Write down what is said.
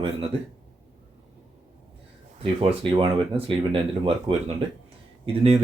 വരുന്നത്. 3/4 സ്ലീവാണ് വരുന്നത്. സ്ലീവിന്റെ എൻഡിലും വർക്ക് വരുന്നുണ്ട്. ഇതിന്റെ.